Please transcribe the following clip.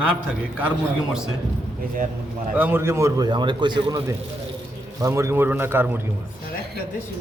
না থাকে কার মুরগি মরছে? এই যে আর মুরগি মারা। ওই মুরগি মরবই, আমার কইছে কোনো দিন ওই মুরগি মরবে না, কার মুরগি মরবে?